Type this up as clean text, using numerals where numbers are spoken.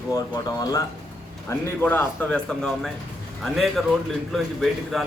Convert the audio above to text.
పోవటం వల్ల అన్నీ కూడా అస్తవ్యస్తంగా ఉన్నాయి. అనేక రోడ్లు ఇంట్లో నుంచి బయటికి.